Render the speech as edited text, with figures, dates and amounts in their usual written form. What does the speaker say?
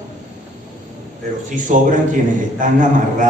Pero sí sobran quienes están amarrados.